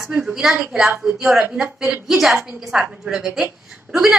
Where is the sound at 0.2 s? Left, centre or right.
Centre.